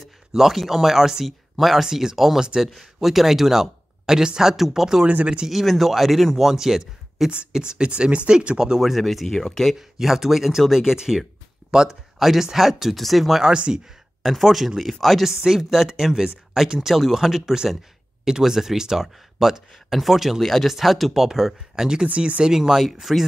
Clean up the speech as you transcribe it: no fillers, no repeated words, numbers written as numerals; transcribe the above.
Locking on my RC. My RC is almost dead. What can I do now? I just had to pop the Warden's ability, even though I didn't want yet. It's a mistake to pop the Warden's ability here, okay? You have to wait until they get here. But I just had to save my RC. Unfortunately, if I just saved that invis, I can tell you 100% it was a 3-star. But unfortunately, I just had to pop her, and you can see saving my freeze.